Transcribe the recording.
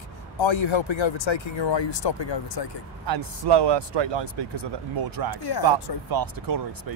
Are you helping overtaking or are you stopping overtaking? And slower straight line speed because of the more drag, but faster cornering speed.